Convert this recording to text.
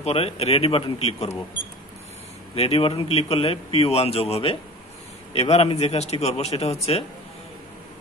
পরে ready button click করব। Ready button click করলে P1 যোগ হবে। এবার আমি যে কাজটি করব সেটা হচ্ছে